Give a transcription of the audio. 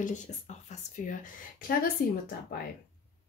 Natürlich ist auch was für Clarissi mit dabei.